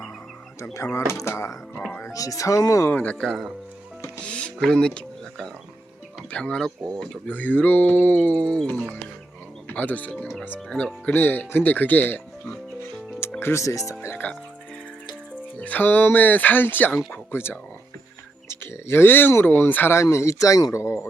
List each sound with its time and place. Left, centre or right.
0.6 s speech: left
2.1 s speech: left
2.9 s speech: left
3.2 s speech: centre
4.2 s music: centre
4.6 s speech: centre; by 8.4 s left
8.4 s speech: centre
10.7 s speech: centre
11.1 s speech: left
13.4 s speech: left
14.2 s speech: left
15.5 s speech: left
20.0 s speech: left